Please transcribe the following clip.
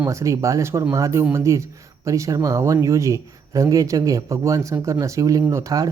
શ્રી બાલેશ્વર મહાદેવ મંદિર પરિસરમાં હવન યોજી રંગેચંગે ભગવાન શંકરના શિવલિંગનો થાળ.